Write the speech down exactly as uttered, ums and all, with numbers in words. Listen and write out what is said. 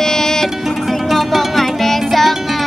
Sing ngomongane.